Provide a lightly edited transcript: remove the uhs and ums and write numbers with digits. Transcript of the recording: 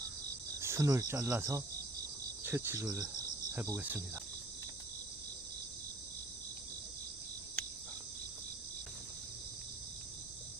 순을 잘라서 채취를 해보겠습니다.